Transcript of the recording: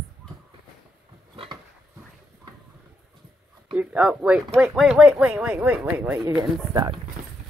Oh, wait, wait, wait, wait, wait, wait, wait, wait, wait. You're getting stuck.